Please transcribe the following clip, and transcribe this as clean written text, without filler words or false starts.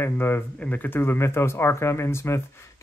In the Cthulhu Mythos, Arkham, Innsmouth.